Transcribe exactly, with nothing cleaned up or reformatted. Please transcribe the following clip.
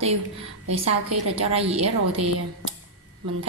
Tiêu. Thì sau khi là cho ra dĩa rồi thì mình.